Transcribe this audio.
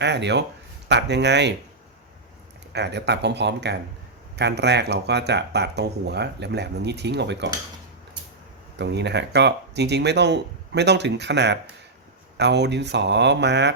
เดี๋ยวตัดยังไง เดี๋ยวตัดพร้อมๆกัน การแรกเราก็จะตัดตรงหัวแหลมๆตรงนี้ทิ้งออกไปก่อน ตรงนี้นะฮะก็จริงๆไม่ต้องถึงขนาด เอาดินสอ mark.